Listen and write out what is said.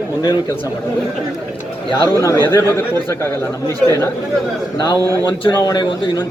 ಮುಂದೇನೂ ಕೆಲಸ ಮಾಡೋದು. ಯಾರೂ ನಾವು ಎದೆ ಬಗ್ಗೆ ತೋರ್ಸೋಕ್ಕಾಗಲ್ಲ ನಮ್ಮ ನಿಷ್ಠೆನ. ನಾವು ಒಂದು ಚುನಾವಣೆಗೆ ಒಂದು, ಇನ್ನೊಂದು.